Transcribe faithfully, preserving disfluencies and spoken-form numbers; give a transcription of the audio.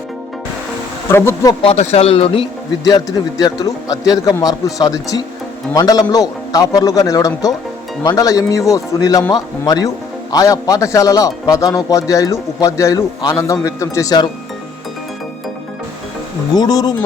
ప్రభుత్వ పాఠశాలలోని విద్యార్థిని విద్యార్థులు అత్యధిక మార్కులు సాధించి మండలంలో టాపర్లుగా నిలవడంతో మండల ఎంఈఓ సునీలమ్మ మరియు ఆయా పాఠశాలల ప్రధానోపాధ్యాయులు, ఉపాధ్యాయులు ఆనందం వ్యక్తం చేశారు. గూడూరు.